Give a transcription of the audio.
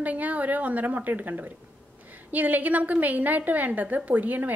ഉണ്ടെങ്കിൽ ഒരു 1.5 മുട്ട എടുക്കേണ്ടി വരും. ഇനി ഇതിലേക്ക് നമുക്ക് മെയിനായിട്ട് വേണ്ടത് പൊരിയാണ്.